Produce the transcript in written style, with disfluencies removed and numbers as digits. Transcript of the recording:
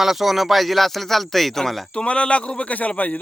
मला सोनं पाहिजे असलं चालतंय तुम्हाला. तुम्हाला लाख रुपये कशाला पाहिजे?